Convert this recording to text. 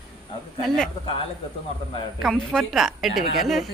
നല്ല കാലൊക്കെ എത്തുന്ന. കംഫർട്ടാ ഇട്ടിരിക്കുക അല്ലേ?